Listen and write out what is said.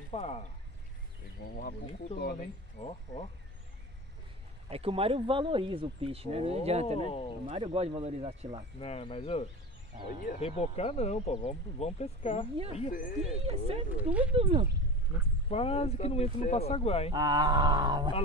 Opa! Pegou uma Bonitona, hein? Ó, ó. É que o Mário valoriza o peixe, né? Não adianta, né? O Mário gosta de valorizar a tilápia. Não, mas ô, Olha. Rebocar não, pô. Vamos pescar. Ia, você é tudo, meu. Quase que não entra no Passaguá, hein? Ah,